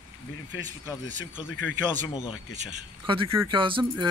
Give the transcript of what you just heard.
Benim Facebook adresim Kadıköy Kazım olarak geçer. Kadıköy Kazım.